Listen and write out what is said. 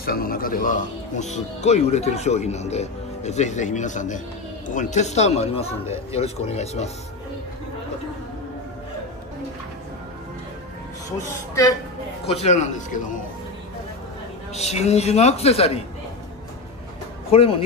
さんの中ではもうすっごい売れてる商品なんで、ぜひぜひ皆さんね、ここにテスターもありますんで、よろしくお願いします。そしてこちらなんですけども、真珠のアクセサリー、これも。